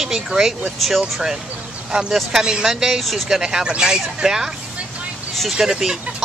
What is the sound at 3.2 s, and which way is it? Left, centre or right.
Speech, centre.